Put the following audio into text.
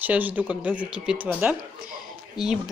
Сейчас жду, когда закипит вода. И